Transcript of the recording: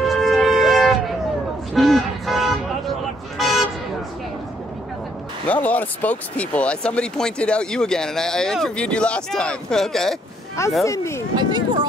Not a lot of spokespeople. Somebody pointed out you again, and I interviewed you last time. Okay. I'm Cindy. I think we're